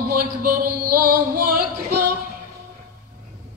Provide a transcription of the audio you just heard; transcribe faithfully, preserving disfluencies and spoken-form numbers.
أكبر الله أكبر.